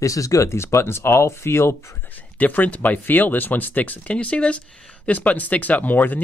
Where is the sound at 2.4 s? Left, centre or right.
Left.